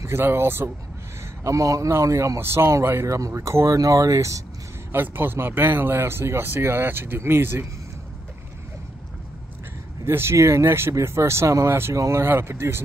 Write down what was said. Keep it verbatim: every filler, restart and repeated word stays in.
Because I also, I'm on, not only I'm a songwriter, I'm a recording artist. I post my BandLab so you guys see I actually do music. This year and next year be the first time I'm actually gonna learn how to produce.